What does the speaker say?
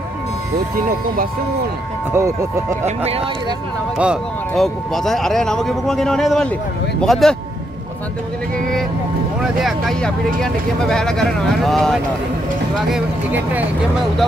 කෝච්චි ඉන්න ඔක්කොම බස් එකම ඕන. ඔව්. එහෙම එනවා කියලා දැක්ක නම. ඔව් ඔව් වසන් අරයා නම කියපු ගමන් එනව නේද මල්ලි? මොකද්ද? වසන්ත මුදලිගේ ඕන දෙයක් අයියා අපිට කියන්නේ එකෙන්ම බහැලා කරනවා. ආ නෑ. ඒ වගේ එකෙක්ට එකෙන්ම උදව්.